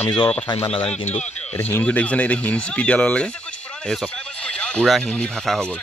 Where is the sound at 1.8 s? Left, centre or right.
Left.